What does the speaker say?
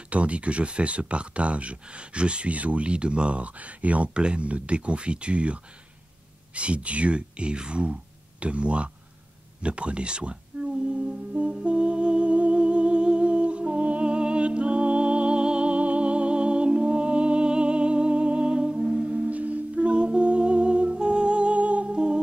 Tandis que je fais ce partage, je suis au lit de mort et en pleine déconfiture. Si Dieu et vous, de moi, ne prenez soin.